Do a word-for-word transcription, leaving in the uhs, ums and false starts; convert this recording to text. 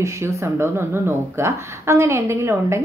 Issues ഉണ്ടോ എന്നൊന്ന് നോക്കുക. അങ്ങനെ എന്തെങ്കിലും ഉണ്ടെങ്കിൽ.